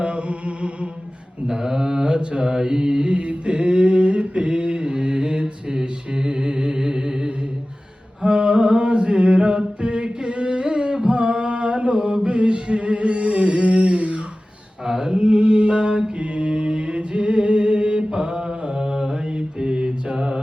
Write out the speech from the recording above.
না চাইতে পেয়েছে সে। হাজরতকে ভালোবেসে আল্লাহকে যে পাইতে চায়।